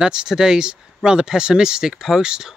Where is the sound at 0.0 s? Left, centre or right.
Centre.